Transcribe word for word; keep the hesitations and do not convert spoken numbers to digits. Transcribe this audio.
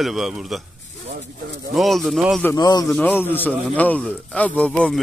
Galiba burada. Ne oldu, ne oldu, ne oldu, ne oldu sana, ne oldu? Ha babam.